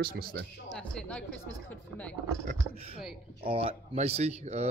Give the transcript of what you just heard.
Christmas then. That's it. No Christmas could for me. Sweet. All right, Maycee,